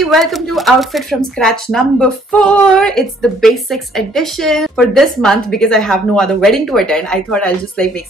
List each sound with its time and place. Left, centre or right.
0.0 s speech: centre